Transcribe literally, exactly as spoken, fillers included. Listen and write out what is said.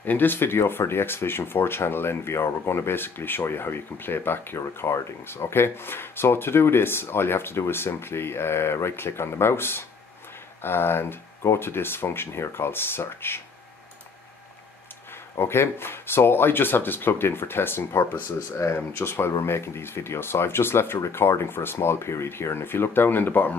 In this video for the X-Vision four channel N V R, we're going to basically show you how you can play back your recordings, okay? So to do this, all you have to do is simply uh, right click on the mouse and go to this function here called search. Okay, so I just have this plugged in for testing purposes, um, just while we're making these videos. So I've just left a recording for a small period here, and if you look down in the bottom